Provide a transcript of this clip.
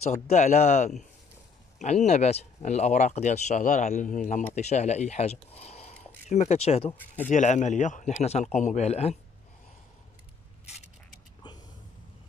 تغذى على النبات، على الأوراق ديال الشجر، على المطيشه، على اي حاجة. كما كتشاهدوا هذه هي العملية اللي حنا تنقوموا بها الآن.